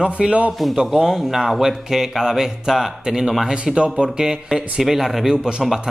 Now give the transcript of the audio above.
Nofilo.com, una web que cada vez está teniendo más éxito porque si veis las reviews pues son bastante